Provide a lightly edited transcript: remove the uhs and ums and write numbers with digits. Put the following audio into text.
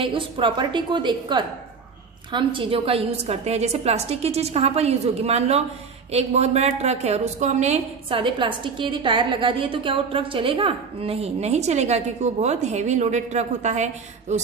उस प्रॉपर्टी को देखकर हम चीज़ों का यूज़ करते हैं। जैसे प्लास्टिक की चीज़ कहाँ पर यूज़ होगी? मान लो एक बहुत बड़ा ट्रक है और उसको हमने सादे प्लास्टिक के यदि टायर लगा दिए तो क्या वो ट्रक चलेगा? नहीं, नहीं चलेगा, क्योंकि वो बहुत heavy loaded truck होता है। तो।